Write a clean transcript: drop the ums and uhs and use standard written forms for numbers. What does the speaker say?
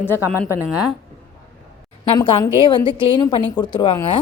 Comment பண்ணுங்கள். நமக்கு அங்கேயே வந்து க்ளீனும் பண்ணி கொடுத்துருவாங்க.